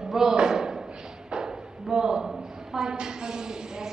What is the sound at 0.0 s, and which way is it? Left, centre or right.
Thump, centre.